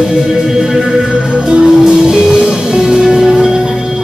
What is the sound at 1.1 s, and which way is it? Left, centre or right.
Music, centre.